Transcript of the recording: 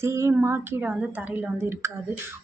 சேமாக கீழே வந்து தரையில் வந்து இருக்காது.